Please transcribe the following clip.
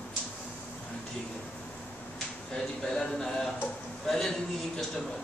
हाँ ठीक है। खैर जी, पहला दिन आया, पहले दिन ही एक कस्टमर।